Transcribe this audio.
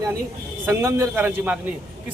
आणि संगमनेरकरांची मागणी की.